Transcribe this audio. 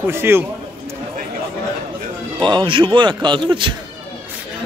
Укусил. Он живой, оказывается.